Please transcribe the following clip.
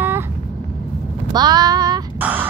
Bye.